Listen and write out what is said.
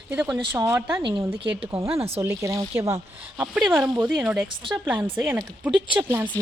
இதை கொஞ்சம் ஷார்ட்டாக நீங்கள் வந்து கேட்டுக்கோங்க, நான் சொல்லிக்கிறேன், ஓகேவா? அப்படி வரும்போது என்னோடய எக்ஸ்ட்ரா பிளான்ஸு, எனக்கு பிடிச்ச பிளான்ஸ்.